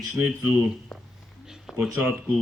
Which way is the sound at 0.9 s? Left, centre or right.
Centre.